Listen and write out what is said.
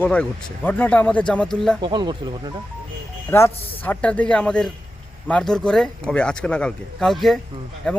কোথায় ঘটছে? ঘটনাটা আমাদের জামাতুল্লাহ। কখন ঘটছিল ঘটনাটা? রাত 7টার দিকে আমাদের মারধর করে। কবে, আজকে না কালকে? কালকে। এবং।